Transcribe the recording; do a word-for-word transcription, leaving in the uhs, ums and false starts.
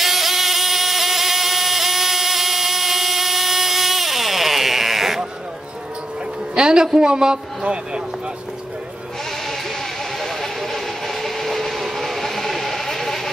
End of warm-up.